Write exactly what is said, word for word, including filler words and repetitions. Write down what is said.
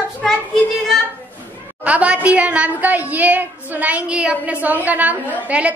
Subscribe कीजिएगा। अब आती है अनामिका, ये सुनाएंगी अपने सॉन्ग का नाम। पहले।